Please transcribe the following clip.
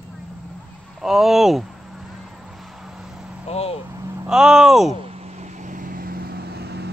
Oh. Oh. Oh.